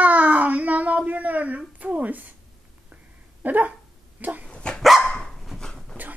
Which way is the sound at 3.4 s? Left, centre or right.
Right.